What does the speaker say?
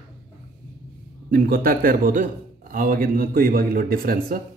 ನಿಮ್ಗೆ ಗೊತ್ತಾಗ್ತಾ ಇರ್ಬೋದು ಆವಾಗಿಂದಕ್ಕೂ ಇವಾಗಿರೋ ಡಿಫ್ರೆನ್ಸು.